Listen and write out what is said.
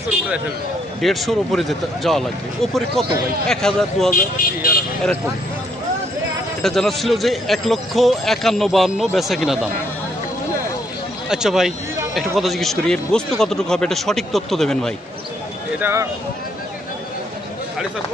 150-র উপরে যাওয়া লাগবে। উপরে কত ভাই? 1000 2000 এরকম। এটা জানা ছিল যে 1,51,52 বেচা কিনা দাম। আচ্ছা ভাই, একটা কথা জিজ্ঞেস করি, এর গোস্ত কতটুকু হবে? এটা সঠিক তথ্য দেবেন ভাই। এটা 4.5।